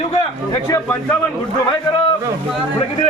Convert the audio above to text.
का? 155 गुड्डू भाई करो. पुढे किती?